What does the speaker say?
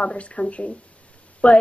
Father's country. But